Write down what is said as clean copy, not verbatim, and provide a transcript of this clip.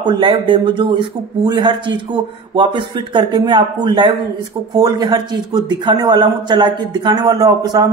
आपको live demo जो इसको पूरी हर चीज को वापस फिट करके मैं आपको लाइव इसको खोल के हर चीज को दिखाने वाला हूँ, चला के दिखाने वाला हूँ आपके सामने।